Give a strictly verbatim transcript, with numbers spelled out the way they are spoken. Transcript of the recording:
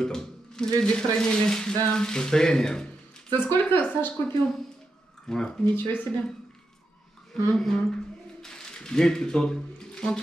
Люди хранили, да. Состояние. За сколько Саш купил? А. Ничего себе. Угу. девять пятьсот. Вот.